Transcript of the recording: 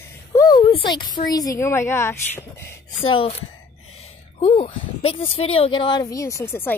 Woo, it's like freezing, oh my gosh. So, whoo, make this video get a lot of views since it's like